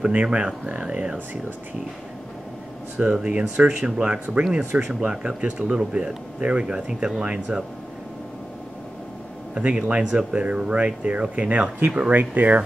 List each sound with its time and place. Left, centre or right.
0.2 s speech: right
3.0 s speech: centre
9.6 s speech: right
12.1 s speech: right